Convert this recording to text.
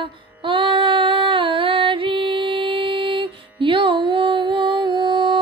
ஆரி யோ.